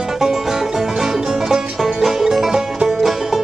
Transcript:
(no speech)